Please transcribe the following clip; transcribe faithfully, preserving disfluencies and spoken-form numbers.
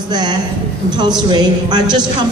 There, compulsory. I just come.